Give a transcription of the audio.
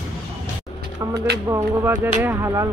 আমাদের বঙ্গবাজারে হালাল।